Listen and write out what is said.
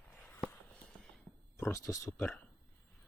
Просто супер.